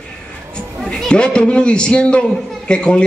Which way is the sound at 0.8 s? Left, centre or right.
Centre.